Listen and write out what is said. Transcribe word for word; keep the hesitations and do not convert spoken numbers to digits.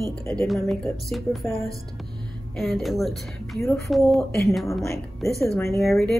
I did my makeup super fast and it looked beautiful. And now I'm like, this is my new everyday.